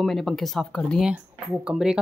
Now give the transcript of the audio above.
मैंने पंखे साफ़ कर दिए हैं, वो कमरे का।